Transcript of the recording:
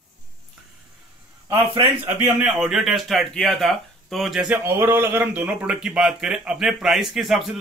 Friends, अभी हमने audio test start किया था, तो जैसे ओवरऑल अगर हम दोनों प्रोडक्ट की बात करें अपने प्राइस के हिसाब से तो।